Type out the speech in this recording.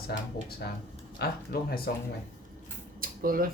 3 6 3อ่ะ ลงให้สองหน่วย เปิดเลย